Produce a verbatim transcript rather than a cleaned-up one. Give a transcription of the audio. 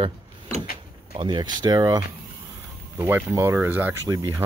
On the Xterra, the wiper motor is actually behind.